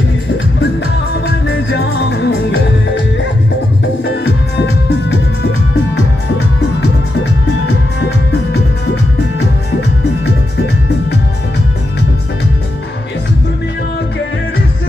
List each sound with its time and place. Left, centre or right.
1.2 s music: left
4.1 s music: left